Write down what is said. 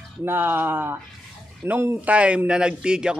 Na nung time na nag-take ako.